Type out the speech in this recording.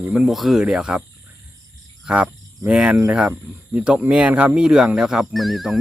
มันบ่คือแล้วครับ ครับ แม่นนะครับ มีต้องแม่นครับ มีเรื่องแล้วครับ มื้อนี้ต้อง